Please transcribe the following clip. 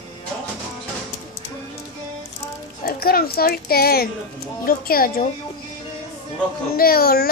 헐크랑 썰 땐 이렇게 하죠. 근데 원래.